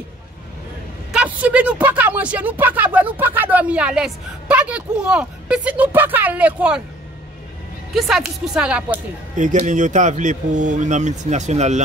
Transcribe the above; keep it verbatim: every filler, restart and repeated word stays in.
K ap sibi, nou pa ka manje, nou pa ka bwè, nou pa ka dòmi alèz. Pa gen kouran, pitit nou pa ka al lekòl. Ki sa diskou sa rapòte? E gen yo ta vle pou nan miltinasyonal.